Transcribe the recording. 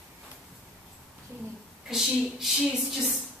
Because she's just.